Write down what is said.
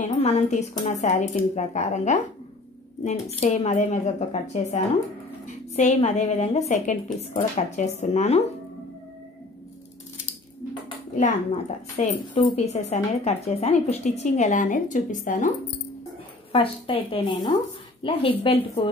మనం తీసుకున్న శారీ పిన్ ప్రకారంగా నేను సేమ్ అదే మెజర్తో కట్ చేశాను. సేమ్ అదే విధంగా సెకండ్ పీస్ కూడా కట్ చేస్తున్నాను. ఇలా అన్నమాట. సేమ్ 2 పీసెస్ అనేది కట్ చేశాను. ఇప్పుడు స్టిచ్చింగ్ ఎలా అనేది చూపిస్తాను. ఫస్ట్ అయితే నేను ఇలా హిప్ బెల్ట్కు